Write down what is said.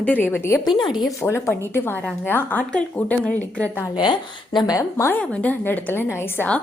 ரேவதியை பின்னாடியே ஃபாலோ பண்ணிட்டு வராங்க. ஆட்கள் கூட்டங்கள் நிற்கிறதால நம்ம மாயா வந்து அந்த இடத்துல நைஸா.